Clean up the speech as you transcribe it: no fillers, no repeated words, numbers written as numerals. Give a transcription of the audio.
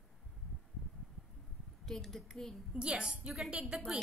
Take the queen. Yes, you can take the queen.